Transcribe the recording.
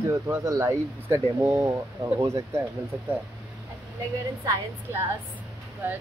थोड़ा सा लाइव उसका डेमो हो सकता है, मिल सकता है? I feel like we're in science class, but.